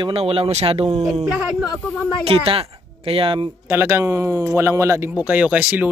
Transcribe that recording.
Wala masyadong Timplahan mo ako mamaya. Kita. Kaya talagang walang-wala din po kayo. Kaya si